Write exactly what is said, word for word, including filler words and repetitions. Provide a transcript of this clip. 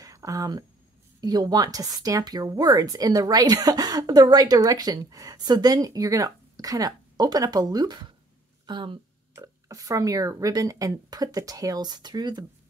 Um, you'll want to stamp your words in the right, the right direction. So then you're gonna kinda open up a loop, um, from your ribbon and put the tails through the